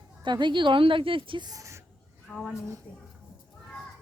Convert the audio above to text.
তাতে কি গরম লাগছে দেখছিস? হাওয়া নেই।